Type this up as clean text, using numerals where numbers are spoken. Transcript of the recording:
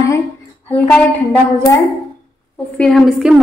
है। हल्का ये ठंडा हो जाए तो फिर हम इसके।